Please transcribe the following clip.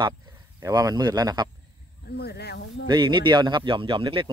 แต่ว่ามันมืดแล้วนะครับ มันมืดแล้ว6 โมง เหลืออีกนิดเดียวนะครับหย่อมหย่อมเล็กๆ